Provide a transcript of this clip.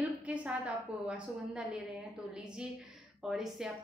Milk के साथ आप अश्वगंधा ले रहे हैं तो लीजिए और इससे आप।